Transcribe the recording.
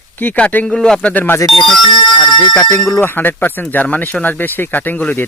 কি কাটিংগুলো আপনাদের মাঝে দিয়ে থাকি, আর যেই কাটিংগুলো 100% জার্মানেশন আসবে সেই কাটিংগুলো দিয়ে।